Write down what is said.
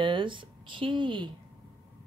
Is key.